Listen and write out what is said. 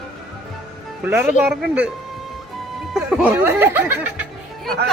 പിള്ളേരുടെ പാർക്കുണ്ട്.